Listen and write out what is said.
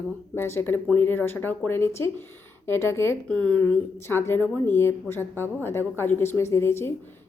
ব্যাস, এখানে পনিরের রসাটাও করে নিচ্ছি। এটাকে সাঁতলে নেবো, নিয়ে প্রসাদ পাবো। আর দেখো কাজু কিশমিশ দিয়ে দিয়েছি।